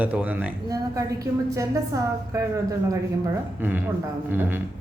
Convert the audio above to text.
തോന്നുന്നേ? ഞാൻ കഴിക്കുമ്പോൾ ചില ഇതുള്ള കഴിക്കുമ്പോൾ ഉണ്ടാകുന്നുണ്ട്.